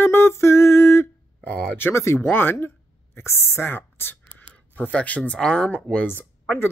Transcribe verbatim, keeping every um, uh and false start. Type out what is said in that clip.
Jimothy. Uh, Jimothy won, except Perfection's arm was under